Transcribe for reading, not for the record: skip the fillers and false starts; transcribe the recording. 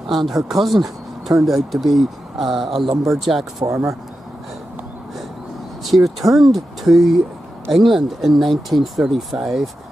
And her cousin turned out to be a lumberjack farmer. She returned to England in 1935.